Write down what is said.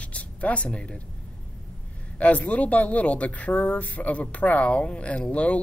Fascinated. As little by little the curve of a prow and low